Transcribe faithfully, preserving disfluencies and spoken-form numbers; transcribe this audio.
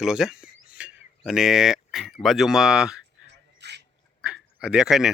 છે અને બાજુમાં આ દેખાય ને.